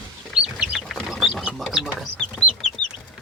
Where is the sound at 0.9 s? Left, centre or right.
Centre.